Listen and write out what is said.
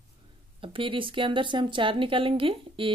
अब फिर इसके अंदर से हम 4 निकालेंगे।